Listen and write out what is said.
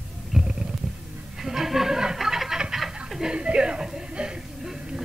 Cœur.